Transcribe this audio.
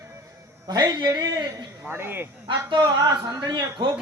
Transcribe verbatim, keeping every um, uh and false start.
ભાઈ જેડી, આ તો આ સંદણીએ ખૂબ.